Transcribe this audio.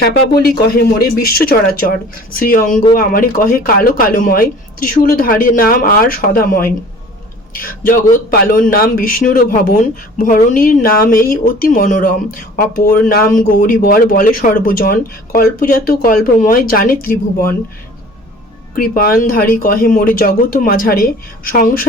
খ্যাপাবলী কহে মোরে বিশ্ব চরাচর। শ্রীঅঙ্গ আমারে কহে কালো কালোময়, ত্রিশূলধারী নাম আর সদাময়। জগৎ পালন নাম বিষ্ণুর ভবন, ভরণীর নাম এই অতি মনোরম। অপর নাম গৌরীবর বলে সর্বজন, কল্পজাত কল্পময় জানে ত্রিভুবন। কৃপানধারী কহে মোরে জগৎ মাঝারে, সংসার।